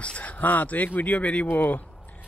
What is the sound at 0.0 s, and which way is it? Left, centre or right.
Speech, left.